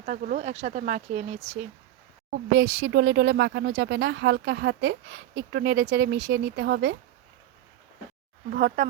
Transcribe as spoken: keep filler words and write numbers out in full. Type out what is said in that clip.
পাতাগুলো একসাথে মাখিয়ে নিচ্ছি। খুব বেশি ডলে ডলে মাখানো যাবে না, হালকা হাতে একটু নেড়েচেড়ে মিশিয়ে নিতে হবে। ভর্তা।